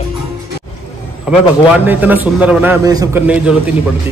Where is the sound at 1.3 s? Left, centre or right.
Centre.